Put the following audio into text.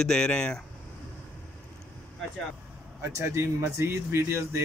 दे रहे हैं। अच्छा जी, मज़ीद वीडियोस।